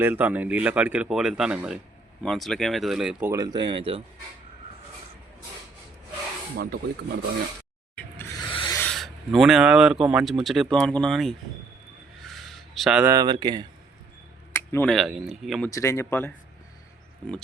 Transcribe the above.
వెళ్తాను నీళ్ళ కాడికి వెళ్ళి పొగలు వెళ్తాను. మరి మనుషులకి ఏమవుతుందో లేదు, పొగలు వెళ్తే ఏమవుతుందో. మంట పోయి మండుతాను. నూనె వరకు మంచి ముచ్చట చెప్దాం అనుకున్నా కానీ సాదా వరకే నూనె కాగింది. ఇక ముచ్చట ఏం చెప్పాలి?